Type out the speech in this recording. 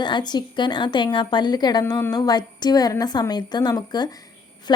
ആ ചിക്കൻ ആ തേങ്ങാപ്പാലിൽ കിടന്നൊന്ന് വറ്റി വരുന്ന സമയത്ത് നമുക്ക്